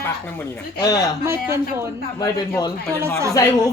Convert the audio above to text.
ปักน้ำมันนี่นะ เออ ไม่เป็นผล ไม่เป็นผล โทรศัพท์ ใส่หู